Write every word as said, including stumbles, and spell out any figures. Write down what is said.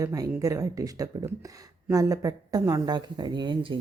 ഭയങ്കരമായിട്ട് ഇഷ്ടപ്പെടും. നല്ല പെട്ടെന്ന് ഉണ്ടാക്കി കഴിയുകയും ചെയ്യും.